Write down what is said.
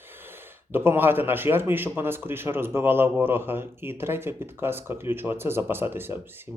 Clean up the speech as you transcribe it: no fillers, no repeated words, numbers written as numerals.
Допомагати нашій армії, щоб вона скоріше розбивала ворога. І третя підказка ключова — це запасатися всім.